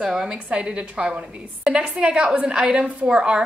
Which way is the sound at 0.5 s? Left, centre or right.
Right.